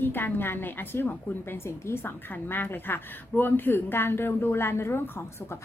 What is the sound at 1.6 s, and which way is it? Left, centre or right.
Speech, left.